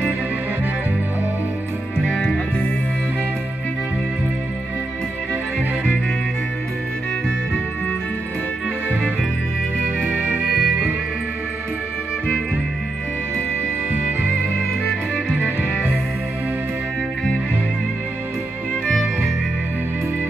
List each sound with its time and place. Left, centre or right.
2.0 s music: centre
10.2 s music: right